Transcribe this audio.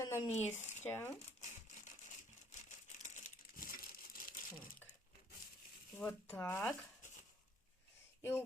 На місце. Так. Вот так. І.